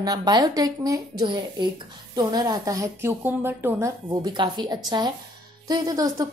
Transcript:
Biotech में जो है एक टोनर आता है, क्यूकुम्बर टोनर, वो भी काफ़ी अच्छा है। तो ये तो दोस्तों।